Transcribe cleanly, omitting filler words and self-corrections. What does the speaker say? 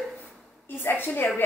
Is actually a